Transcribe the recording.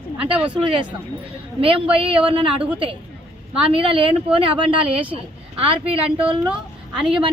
అంటే వసూలు చేస్తాం. మేము పోయి ఎవరినైనా అడిగితే మా మీద లేనిపోని అబండాలు వేసి ఆర్పీలు అంటోళ్ళు అణిగి.